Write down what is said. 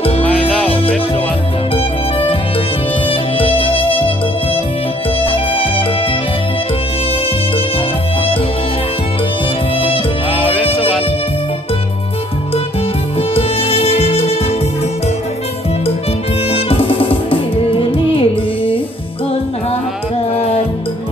ໄປແລ້ວ ເວດສະວັນ. ເວດສະວັນ. ນີ້ຫຼືຄົນຮັກກັນ